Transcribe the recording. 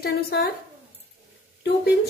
अनुसार, 2 पिंच।